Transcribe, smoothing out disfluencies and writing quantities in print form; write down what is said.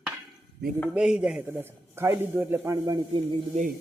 મેં કીધું બેસી જાય કદાચ, ખાઈ લીધું એટલે પાણી બાણી પીને મેં કીધું બેસી.